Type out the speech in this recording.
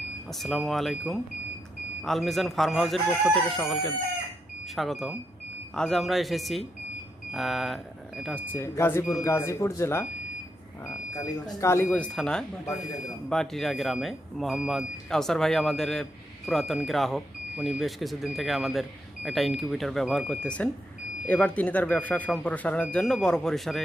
আসসালামু আলাইকুম। আলমিজান ফার্ম হাউসের পক্ষ থেকে সকলকে স্বাগতম। আজ আমরা এসেছি, এটা হচ্ছে গাজীপুর জেলা, কালীগঞ্জ থানা, বাটিরা গ্রামে। মোহাম্মদ কাউসার ভাই আমাদের পুরাতন গ্রাহক। উনি বেশ কিছুদিন থেকে আমাদের একটা ইনকিউবেটর ব্যবহার করতেছেন। এবার তিনি তার ব্যবসার সম্প্রসারণের জন্য বড় পরিসরে।